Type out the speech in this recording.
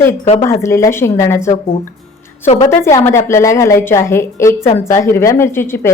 इतकं भाजलेल्या शेंगदाण्याचं कूट. सोबतच यामध्ये आपल्याला घालायचे आहे 1 चमचा हिरव्या मिरचीची पेस्ट.